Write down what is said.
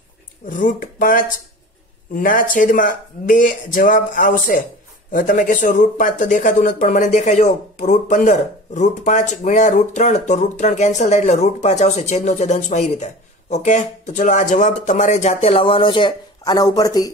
Route 5 ના છેદમાં 2 જવાબ આવશે. હવે તમે કહેશો રૂટ 5 તો દેખાતું નથી, પણ મને દેખાય. જો, રૂટ 15, રૂટ 5 ગુણ્યા રૂટ 3, તો રૂટ 3 કેન્સલ થાય એટલે રૂટ 5 આવશે, છેદનો છેદ અંશમાં, એ રીતે. ઓકે, તો ચલો, આ જવાબ તમારે જાતે લાવવાનો છે આના ઉપરથી.